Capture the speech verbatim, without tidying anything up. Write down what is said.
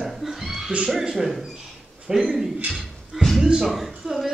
Besøgsven. Frivillig. Slidsom.